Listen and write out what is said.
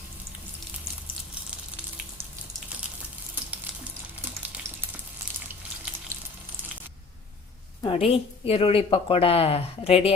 ನೋಡಿ, ಈರುಳ್ಳಿ ಪಕೋಡ ರೆಡಿ.